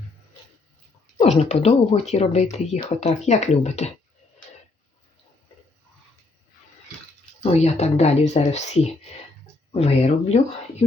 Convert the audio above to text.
Можна подовго ті робити їх отак, як любите. Ну, я так далі зараз всі вироблю. І